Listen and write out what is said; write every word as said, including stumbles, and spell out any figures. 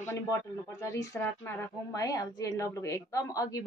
पनि बटुल्नुपर्छ, रिस राग नराखौँ है। अब जिएनडब्लुको एकदम अघि।